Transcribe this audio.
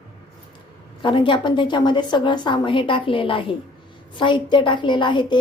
कारण की आपण त्याच्यामध्ये सगळं हे टाकलेलं आहे, साहित्य टाकलेलं आहे. ते.